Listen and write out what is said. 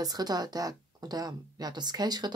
Des Ritter der, oder, ja, des Kelchritter.